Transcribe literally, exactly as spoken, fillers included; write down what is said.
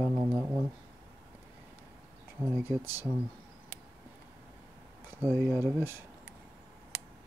On that one, trying to get some play out of it.